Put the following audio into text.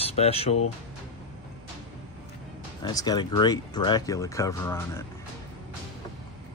Special. That's got a great Dracula cover on it.